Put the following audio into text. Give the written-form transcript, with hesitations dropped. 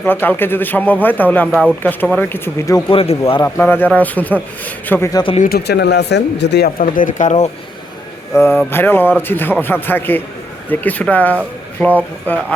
কালকে যদি সম্ভব হয় তাহলে আমরা আউট কাস্টমারের কিছু ভিডিও করে দিব। আর আপনারা যারা সুন্দর শফিক রাতুল ইউটিউব চ্যানেলে আছেন, যদি আপনাদের কারো ভাইরাল হওয়ার চিন্তা ভাবনা থাকে যে কিছুটা ফ্লপ।